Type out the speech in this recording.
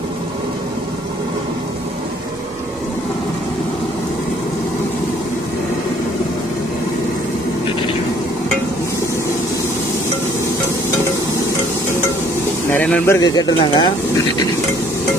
நிறைய நண்பர்கள் கேட்டிருந்தாங்க.